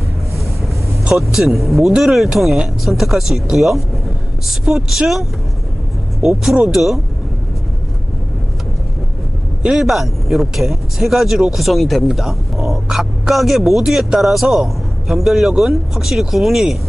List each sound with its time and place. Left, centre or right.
1.1 s speech: centre
6.2 s speech: centre
9.6 s speech: centre